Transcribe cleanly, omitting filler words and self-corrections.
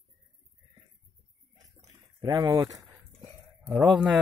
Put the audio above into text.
Прямо вот ровная.